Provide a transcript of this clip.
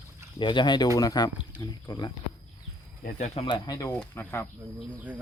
เดี๋ยวจะให้ดูนะครับอันนี้กดละ เดี๋ยวจะชำแหละให้ดูนะครับ